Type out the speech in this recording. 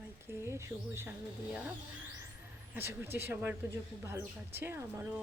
সবাইকে শুভ শারদীয়া। আশা করছি সবার পুজো খুব ভালো কাটছে। আমারও।